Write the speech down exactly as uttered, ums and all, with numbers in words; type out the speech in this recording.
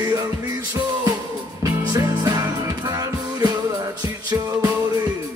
미소 세상을 닮으려다 지쳐버린.